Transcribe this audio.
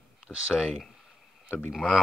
To say, to be mindful.